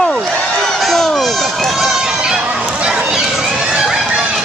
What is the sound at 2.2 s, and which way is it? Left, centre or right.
Fowl, centre.